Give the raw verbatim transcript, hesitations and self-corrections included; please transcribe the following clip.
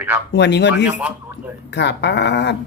ครับ งวดนี้งวดที่ ยังบ่สุดเลย ค่ะป้าด